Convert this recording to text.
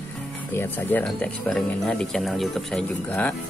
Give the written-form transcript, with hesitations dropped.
Lihat saja nanti eksperimennya di channel YouTube saya juga.